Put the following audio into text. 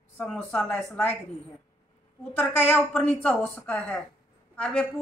Samosa less लाग रही है, उतर के या ऊपर नीचे हो सका है। और वे।